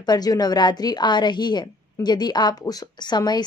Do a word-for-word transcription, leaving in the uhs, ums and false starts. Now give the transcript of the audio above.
पर जो नवरात्रि आ रही है, यदि आप उस समय।